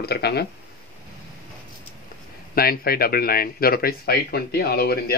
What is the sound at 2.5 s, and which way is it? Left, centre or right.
Speech, left.